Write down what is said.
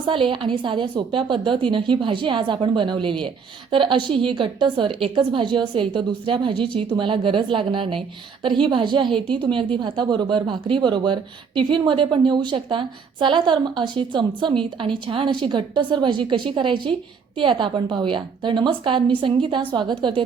मसाले आणि साध्या सोप्या पद्धतीनं ही भाजी आज आपण बनवलेली आहे. तर अशी ही घट्टसर एकच भाजी असेल तर दुसऱ्या भाजीची तुम्हाला गरज लागणार नाही. तर ही भाजी आहे ती तुम्ही अगदी भाताबरोबर, भाकरीबरोबर, टिफिनमध्ये पण नेऊ शकता. चला तर मग अशी चमचमीत आणि छान अशी घट्टसर भाजी कशी करायची ती आता आपण पाहूया. तर नमस्कार, मी संगीता स्वागत करते.